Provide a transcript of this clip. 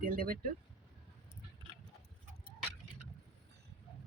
তেল দেবো একটু।